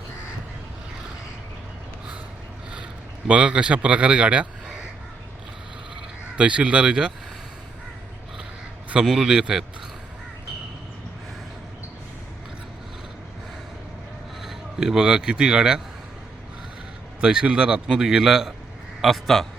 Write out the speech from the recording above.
बघा कशा प्रकारे गाड्या तहसीलदार याच्या समोरून येत आहेत. हे बघा किती गाड्या तहसीलदार आतमध्ये गेला असता.